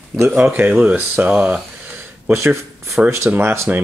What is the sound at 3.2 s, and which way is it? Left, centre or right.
Speech, right.